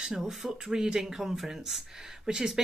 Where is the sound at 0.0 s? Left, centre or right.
Centre.